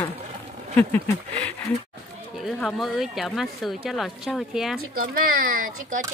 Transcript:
Chị ư họ mới ư chở mà sùi cho lọt trâu thia. Chỉ có mà, chỉ có.